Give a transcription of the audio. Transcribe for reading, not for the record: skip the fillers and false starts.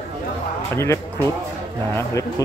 อันนี้เล็บครุฑนะเล็บครุฑ